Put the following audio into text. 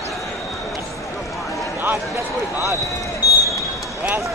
Nah, that's 45. Yeah, that's